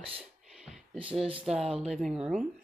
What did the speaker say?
This is the living room.